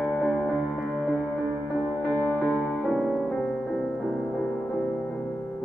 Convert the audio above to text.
(no speech)